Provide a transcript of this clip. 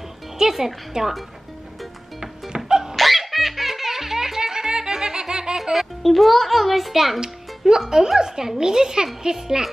Just a dot. We're almost done. We're almost done. We just have this left.